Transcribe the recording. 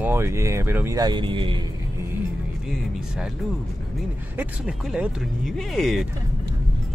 Muy bien, pero mirá qué nivel tienen mis alumnos, nene. Esta es una escuela de otro nivel.